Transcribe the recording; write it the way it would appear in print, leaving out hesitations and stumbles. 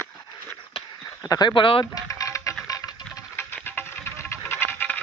आता खंय पळत?